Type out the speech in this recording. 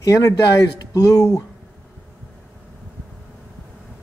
Anodized blue.